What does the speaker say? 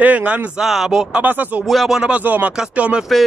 Ey'ngane zabo abasazobuya bona bazoba ama-customer.